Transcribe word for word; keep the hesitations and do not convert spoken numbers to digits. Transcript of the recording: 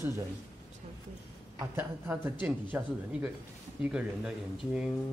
是人，啊，他他的剑底下是人，一个一个人的眼睛。